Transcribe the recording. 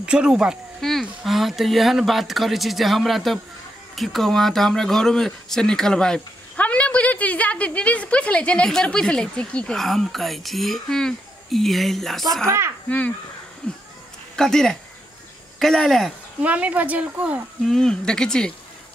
छोड़ू बात। हाँ तऽ एहन बात करै छी जे हमरा तऽ की कहू, अहाँ तऽ हमरा घरोमे से निकलबायब। हम नहि बुझै छी, जा दीदी से पूछि लै छी ने, एक बेर पूछि लै छी की कहै। हम कहै छी ई है लसा। पापा। कथी रे, कैला एलै? मम्मी बजेलको। देखै छी।